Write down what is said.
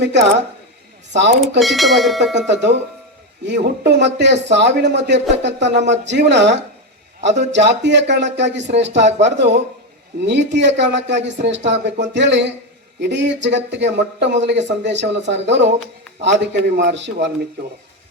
ಸಾವು ಖಚಿತವಾಗಿರ್ತಕ್ಕಂಥದ್ದು. ಈ ಹುಟ್ಟು ಮತ್ತೆ ಸಾವಿನ ಮಧ್ಯೆ ಇರ್ತಕ್ಕಂಥ ನಮ್ಮ ಜೀವನ ಅದು ಜಾತಿಯ ಕಾರಣಕ್ಕಾಗಿ ಶ್ರೇಷ್ಠ ಆಗಬಾರ್ದು, ನೀತಿಯ ಕಾರಣಕ್ಕಾಗಿ ಶ್ರೇಷ್ಠ ಆಗಬೇಕು ಅಂತ ಹೇಳಿ ಇಡೀ ಜಗತ್ತಿಗೆ ಮೊಟ್ಟ ಮೊದಲಿಗೆ ಸಂದೇಶವನ್ನು ಸಾರಿದವರು ಆದಿಕವಿ ಮಹರ್ಷಿ ವಾಲ್ಮೀಕಿಯವರು.